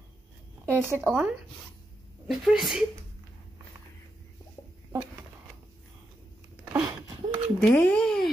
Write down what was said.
Is it on? Press it. There.